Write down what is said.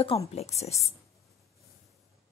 Complexes.